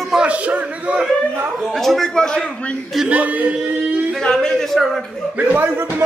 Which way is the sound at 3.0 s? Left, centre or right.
Right.